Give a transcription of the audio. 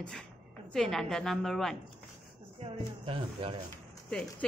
最难的 number one。很漂亮。但很漂亮。对，最。